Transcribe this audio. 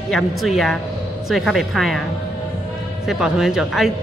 盐水啊，所以较袂歹啊，所以保存很久。啊。